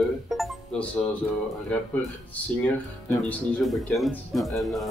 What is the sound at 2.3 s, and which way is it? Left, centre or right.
Speech, centre.